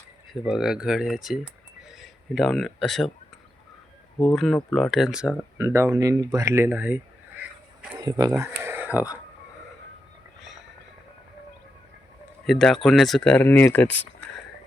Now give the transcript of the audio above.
हे बघा घड्याचे डाऊन अशा पूर्ण प्लॉट यांचा डावणीने भरलेला आहे. हे बघा, हा हे दाखवण्याचं कारण एकच.